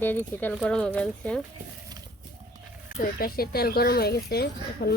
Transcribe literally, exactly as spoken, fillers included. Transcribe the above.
দিয়ে দিচ্ছি, তেল গরম হয়ে গেছে। তো এই পাশে তেল গরম হয়ে গেছে, এখন।